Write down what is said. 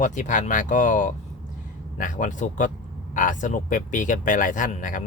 วดที่ผ่านมาก็ นะวันศุกร์ก็ สนุกเปรมปีกันไปหลายท่านนะครับ